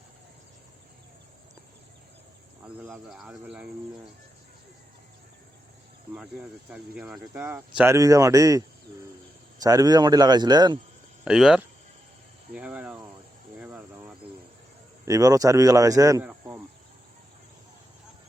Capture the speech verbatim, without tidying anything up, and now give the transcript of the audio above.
আর বেলা আর বেলা এমনি মাটি আছে চার বিঘা মাটি তা। চার বিঘা মাটি? হুম। চার বিঘা মাটি লাগাইছিলেন এইবার? এবার এবার দাম। এইবারও চার বিঘা লাগাইছেন? কম।